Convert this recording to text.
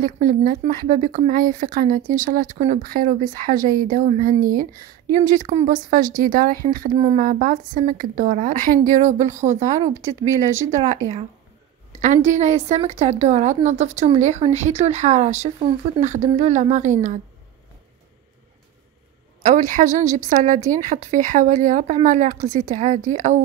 عليكم البنات، مرحبا بكم معايا في قناتي. ان شاء الله تكونوا بخير وبصحه جيدة ومهنيين. اليوم جيتكم بوصفه جديدة، راح نخدموا مع بعض سمك الدوراد، راح نديروه بالخضار وبتتبيله جد رائعة. عندي هنايا السمك تاع الدوراد، نظفته مليح ونحيت له الحراشف ونفوت نخدم له la marinade. أول حاجة نجيب saladier نحط فيه حوالي ربع ملاعق زيت عادي او.